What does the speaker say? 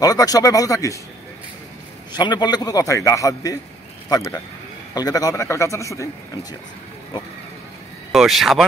ভালো থাক সবাই, ভালো থাকিস। সামনে পড়লে কোনো কথাই গা হাত দিয়ে থাকবে না। কালকে দেখা হবে না? কালকে আছে না শুটিং? ঠিক আছে, ওকে। তো সাবান।